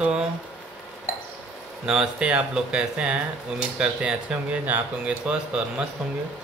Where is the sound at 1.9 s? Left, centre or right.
Centre.